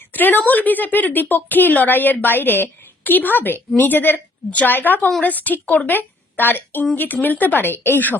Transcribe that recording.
তৃণমূল বিজেপির দ্বিপক্ষীয় লড়াইয়ের বাইরে কিভাবে নিজেদের জায়গা কংগ্রেস ঠিক করবে, তার ইঙ্গিত মিলতে পারে এই।